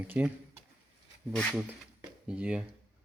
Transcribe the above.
Бо тут є.